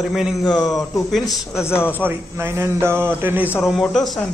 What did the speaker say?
Remaining 2 pins, sorry, 9 and 10 is servo motors and